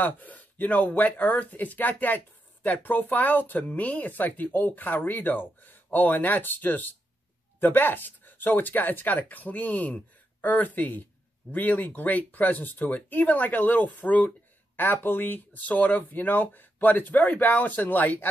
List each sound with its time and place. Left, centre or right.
0.0 s speech: left